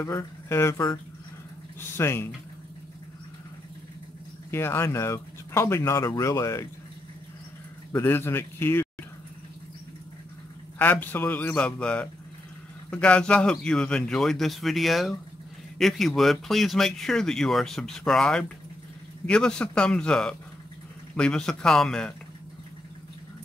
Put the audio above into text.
Ever, ever seen. Yeah, I know. It's probably not a real egg. But isn't it cute? Absolutely love that. But guys, I hope you have enjoyed this video. If you would, please make sure that you are subscribed. Give us a thumbs up. Leave us a comment.